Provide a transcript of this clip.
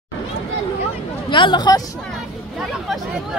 يلا خش، يلا خش.